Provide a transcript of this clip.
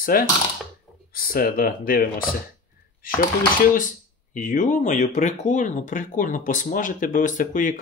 Все? Все, да, дивимося. Що вийшло? Йо-моє, прикольно, прикольно. Посмажити би ось такої.